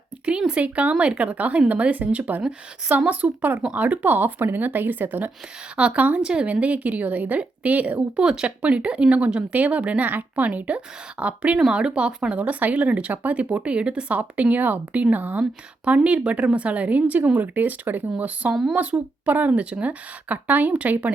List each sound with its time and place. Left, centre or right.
0.3 s a woman's voice: centre; by 5.3 s right
5.7 s speech: right
8.2 s speech: centre
12.4 s a woman's voice: right
18.7 s speech: right
18.9 s a woman's voice: right